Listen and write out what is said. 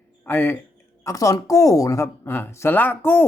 ไอ้อักษรกู้นะครับ สระกู้